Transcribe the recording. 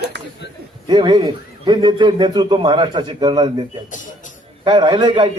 हे हे हे नेते नेतृत्व महाराष्ट्राचे करणारे नेते आहेत. काय राहिलंय काय?